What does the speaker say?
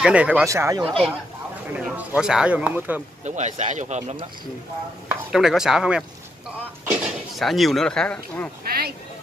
Cái này phải bỏ sả vô không? Cái này bỏ sả vô nó mới thơm. Đúng rồi, sả vô thơm lắm đó. Ừ. Trong này có sả không em? Có. Sả nhiều nữa là khác đó, đúng không? Mai.